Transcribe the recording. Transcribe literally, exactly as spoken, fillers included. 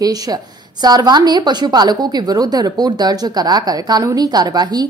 मुकेश सारवान ने पशुपालकों के विरुद्ध रिपोर्ट दर्ज कराकर कानूनी कार्यवाही।